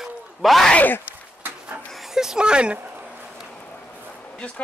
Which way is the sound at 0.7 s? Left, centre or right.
Left.